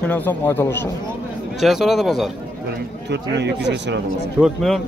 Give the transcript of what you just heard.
Million so'm aytilishi. Nechaga so'radi bozor? 4 million 200ga so'radi bozor. 4 million.